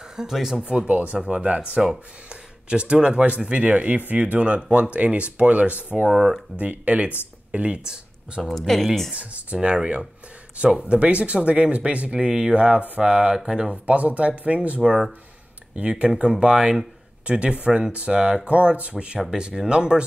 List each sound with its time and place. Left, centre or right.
0.0 s speech: centre; by 6.0 s right
6.0 s speech: centre
6.6 s speech: right
8.4 s speech: centre
9.1 s speech: right
14.8 s speech: centre